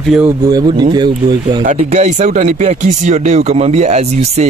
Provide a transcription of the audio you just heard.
Pia uboy, hebu dipia uboy kwanza. Ati guys, sasa utanipea kiss hiyo day, ukamwambia as you say.